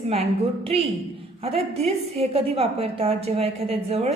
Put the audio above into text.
Mango tree. आता this हे कधी वापरतात? जेव्हा एखाद्या जवळ.